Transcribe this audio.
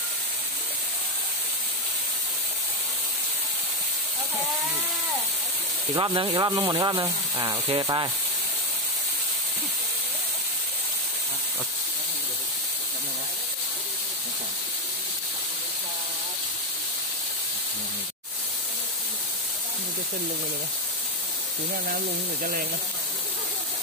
อีกรอบนึงอีกรอบนึงหมุนอีกรอบนึงโอเคไป มันจะเส้นลงเลยนะ ดูหน้าน้ำลงเหมือนจะแรงนะ